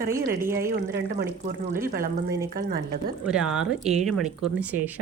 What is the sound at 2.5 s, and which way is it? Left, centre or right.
Speech, right.